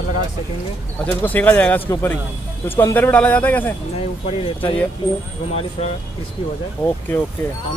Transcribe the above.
लगा के सेकेंगे। अच्छा, इसको सेका जाएगा इसके ऊपर ही। तो इसको अंदर भी डाला जाता है कैसे? नहीं, ऊपर ही रहता है। अच्छा, ये रुमाली थोड़ा क्रिस्पी हो जाए। Okay okay.